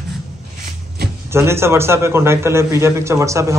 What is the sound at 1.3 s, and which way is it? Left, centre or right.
A man's voice, centre.